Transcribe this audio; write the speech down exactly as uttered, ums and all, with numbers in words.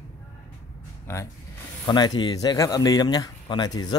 Đấy. Con này thì dễ ghép âm ly lắm nhá. Con này thì rất.